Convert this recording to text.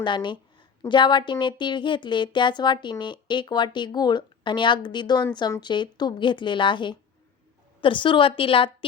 दाणे. ज्या वाटीने तीळ घेतले त्याच वाटीने 1 वाटी गूळ आणि अगदी 2 चमचे तूप घेतलेलं आहे. तर सुरुवातीला.